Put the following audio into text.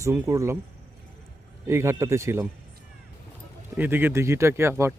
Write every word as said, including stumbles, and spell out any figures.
Zoom করলাম, এই ঘাটটাতে ছিলাম। এদিকে দিঘিটাকে আবার।